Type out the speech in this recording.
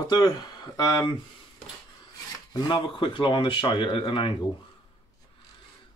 I'll do another quick line to show you at an angle.